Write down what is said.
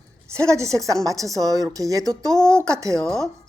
세 가지 색상 맞춰서 이렇게 얘도 똑같아요.